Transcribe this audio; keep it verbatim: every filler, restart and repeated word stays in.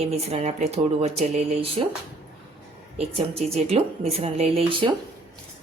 એ મિશ્રણ આપણે થોડું વચ્ચે લઈ લઈશું. એક ચમચી જેટલું મિશ્રણ લઈ લઈશું.